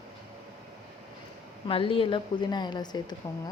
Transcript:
மல்லி இலை, புதினா இலை சேர்த்துக்கோங்க.